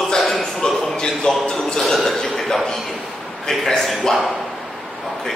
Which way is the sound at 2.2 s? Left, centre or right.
Centre.